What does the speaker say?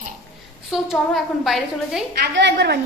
So চলো এখন বাইরে চলে যাই। আগেও একবার।